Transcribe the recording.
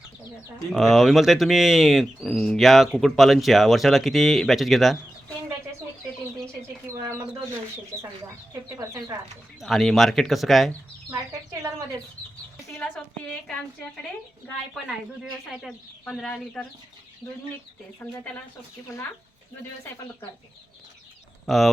विमलताई, तुम्ही या कुक्कुटपालनच्या वर्षाला किती बॅचेस घेता? तीन बॅचेस निघते, 300-300चे किंवा मग 200-200चे, समजा 50% राहते. आणि मार्केट कसं काय? मार्केट चिल्लरमध्येच. तिला सोबती एक आमच्याकडे गाय पण आहे, दूध व्यवसाय, त्यात 15 लिटर दूध निघते समजा, त्याला सोबती पुन्हा दूध व्यवसाय पण करते.